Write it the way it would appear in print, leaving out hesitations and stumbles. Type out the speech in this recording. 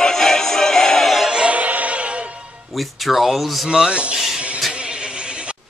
Withdrawals much?